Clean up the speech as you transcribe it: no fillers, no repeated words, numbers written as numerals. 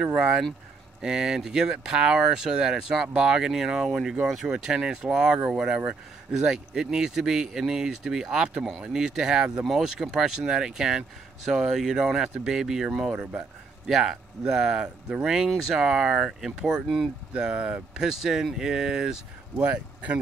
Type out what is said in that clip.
To run and to give it power so that it's not bogging, you know, when you're going through a 10-inch log or whatever. It's like it needs to be optimal. It needs to have the most compression that it can, so you don't have to baby your motor. But yeah, the rings are important. The piston is what